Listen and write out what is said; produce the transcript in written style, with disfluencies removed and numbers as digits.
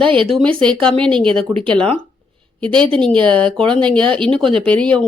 எதுவுமே சேர்க்காமே நீங்கள் இதை குடிக்கலாம். இதே இது நீங்கள் குழந்தைங்க இன்னும் கொஞ்சம் பெரியவங்க.